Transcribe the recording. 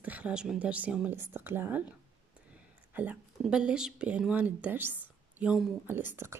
استخراج من درس يوم الاستقلال. هلا نبلش بعنوان الدرس، يوم الاستقلال.